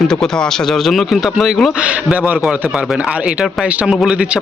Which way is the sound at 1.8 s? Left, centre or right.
Right.